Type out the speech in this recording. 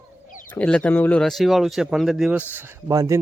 એટલે તમે ઓલું રસીવાળું છે 15 દિવસ બાંધીને.